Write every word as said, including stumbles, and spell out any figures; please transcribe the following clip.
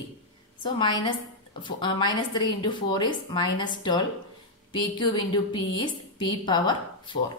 So minus, uh, minus three into four is minus twelve. P cube into P is P power four.